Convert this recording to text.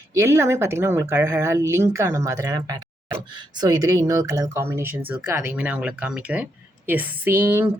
எல்லாமே பார்த்தீங்கன்னா உங்களுக்கு அழகழகாக லிங்க் ஆன மாதிரியான பேட்டர்ன். ஸோ இதில் இன்னொரு கலர் காம்பினேஷன்ஸ் இருக்குது. அதையுமே நான் உங்களுக்கு காமிக்கிறேன். S, same.